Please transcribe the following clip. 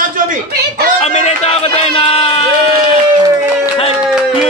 誕生日おめでとうございます。はい。